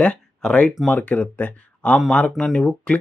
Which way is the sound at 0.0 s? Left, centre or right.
Centre.